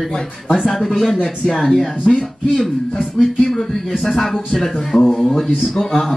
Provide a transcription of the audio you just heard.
On Saturday yan, next yan. Yes. With Kim. With Kim Rodriguez, sasabog sila doon. Oo, Diyos ko,.